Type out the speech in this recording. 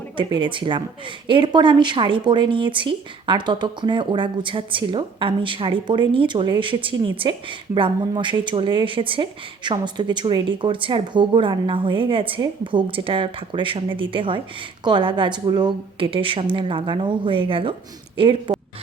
করতে পেরেছিলাম। এরপর আমি শাড়ি পরে নিয়েছি, আর ততক্ষণে ওরা গুছাচ্ছিল। আমি শাড়ি পরে নিয়ে চলে এসেছি নিচে। ব্রাহ্মণ মশাই চলে এসেছে, সমস্ত কিছু রেডি করছে, আর ভোগও রান্না হয়ে গেছে। ভোগ যেটা ঠাকুরের সামনে দিতে হয়, কলা গাছগুলো গেটের সামনে লাগানোও হয়ে গেল। এরপর।